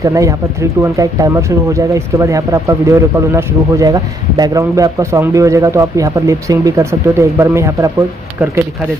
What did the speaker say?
करना है। यहाँ पर 3, 2, 1 का एक टाइमर शुरू हो जाएगा। इसके बाद यहाँ पर आपका वीडियो रिकॉर्ड होना शुरू हो जाएगा। बैकग्राउंड में आपका सॉन्ग भी हो जाएगा, तो आप यहाँ पर लिप सिंक भी कर सकते हो। तो एक बार मैं यहाँ पर आपको करके दिखा देता।